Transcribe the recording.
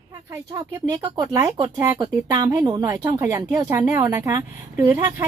ถ้าใครชอบคลิปนี้ก็กดไลค์กดแชร์กดติดตามให้หนูหน่อยช่องขยันเที่ยว Channel นะคะ หรือถ้าใคร